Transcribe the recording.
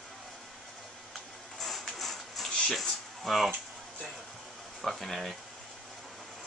Shit. Well, Damn. Fucking A.